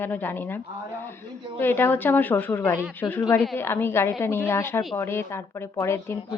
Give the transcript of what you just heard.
কেন জানি না। তো এটা হচ্ছে আমার শ্বশুর বাড়ি। শ্বশুর বাড়িতে আমি গাড়িটা নিয়ে আসার পরে তারপরে পরের দিন।